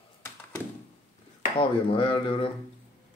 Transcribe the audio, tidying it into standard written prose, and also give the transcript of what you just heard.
Havyamı ayarlıyorum.